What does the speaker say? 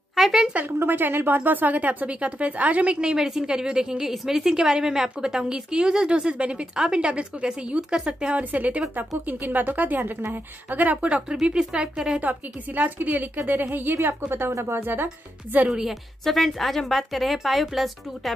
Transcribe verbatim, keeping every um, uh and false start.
Hi friends, welcome to my channel. बहुत बहुत स्वागत है आप सभी का। तो फ्रेंड्स, आज हम एक नई मेडिसिन का रिव्यू देखेंगे। इस मेडिसिन के बारे में मैं आपको बताऊंगी इसके uses, doses, benefits, आप इन टैबलेट्स को कैसे यूज कर सकते हैं और इसे लेते वक्त आपको किन किन बातों का ध्यान रखना है। अगर आपको डॉक्टर भी प्रिस्क्राइब कर रहे हैं तो आपके किसी इलाज के लिए लिख कर दे रहे हैं, ये भी आपको पता होना बहुत ज्यादा जरूरी है। सो फ्रेंड्स, आज हम बात कर रहे हैं पायो plus two tablet.